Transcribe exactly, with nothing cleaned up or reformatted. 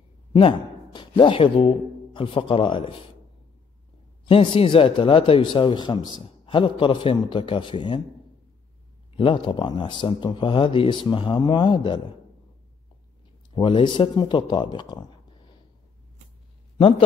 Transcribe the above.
نعم، لاحظوا الفقرة ألف، اثنين س زائد ثلاثة يساوي خمسة، هل الطرفين متكافئين؟ لا طبعا، أحسنتم، فهذه اسمها معادلة وليست متطابقة. ننتقل.